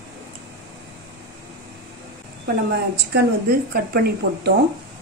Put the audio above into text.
இப்போ நம்ம சிக்கன் வந்து கட் பண்ணி போட்டோம்.